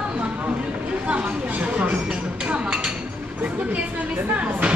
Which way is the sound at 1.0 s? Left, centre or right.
Right.